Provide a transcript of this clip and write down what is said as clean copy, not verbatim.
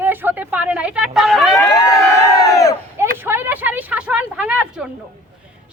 দেশ হতে পারে না। এটা এই স্বৈরাচারী শাসন ভাঙার জন্য।